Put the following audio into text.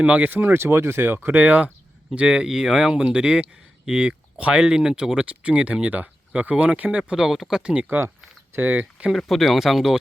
마지막에 수분을 집어주세요. 그래야 이제 이 영양분들이 이 과일 있는 쪽으로 집중이 됩니다. 그러니까 그거는 캠벨포도하고 똑같으니까 제 캠벨포도 영상도